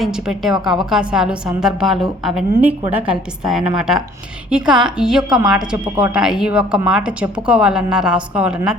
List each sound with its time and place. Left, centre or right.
0.0 s a woman's voice: centre